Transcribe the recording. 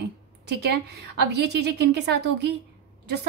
ठीक है। अब ये चीजें किन के साथ होगी? जो।